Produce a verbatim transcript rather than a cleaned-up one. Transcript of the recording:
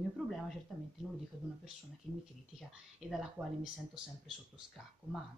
Mio problema, certamente non lo dico ad una persona che mi critica e dalla quale mi sento sempre sotto scacco, ma